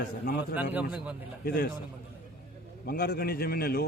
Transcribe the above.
Sir, ನಮ್ಮ ಹತ್ರ ನನ್ನ ಗಮನಕ್ಕೆ ಬಂದಿಲ್ಲ. ಇದೆ ಸರ್. ಬಂಗಾರದ ಗಣಿ ಜಮೀನಲ್ಲಿ.